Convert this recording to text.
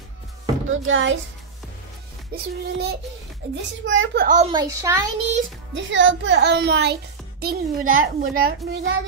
Look, guys, this is it. This is where I put all my shinies. This is where I put all my things, whatever that.